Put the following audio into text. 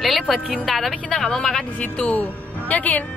Lele buat Ginta, tapi Ginta nggak mau makan di situ. Ya, Gin?